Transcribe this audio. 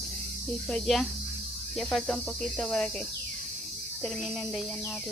Y pues ya falta un poquito para que terminen de llenarla.